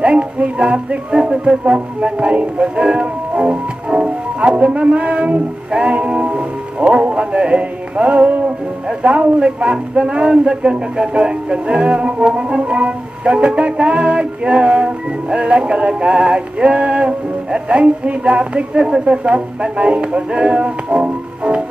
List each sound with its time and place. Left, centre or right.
0.0 s music: right
6.3 s speech: right
10.4 s music: right
18.7 s music: centre